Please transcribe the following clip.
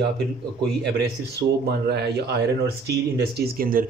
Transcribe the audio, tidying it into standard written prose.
या फिर कोई एब्रेसिव सोप बन रहा है या आयरन और स्टील इंडस्ट्रीज़ के अंदर।